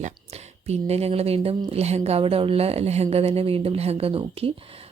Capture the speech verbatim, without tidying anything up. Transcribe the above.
പിന്നെ ഞങ്ങൾ വീണ്ടും ലെഹങ്ക, അവിടെ ഉള്ള ലെഹങ്ക തന്നെ വീണ്ടും ലെഹങ്ക നോക്കി.